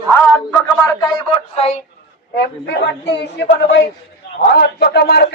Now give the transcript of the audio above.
হাত পাকা মার্কাই ভোট চাই, এমপি প্রার্থী শিপন ভাই, হাত পাকা মার্কা।